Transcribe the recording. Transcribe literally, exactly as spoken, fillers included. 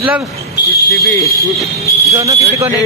मतलब कुछ भी दोनों किसी को नहीं।